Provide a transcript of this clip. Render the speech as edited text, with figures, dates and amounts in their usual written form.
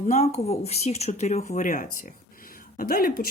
Однаково у всіх чотирьох варіаціях. А далі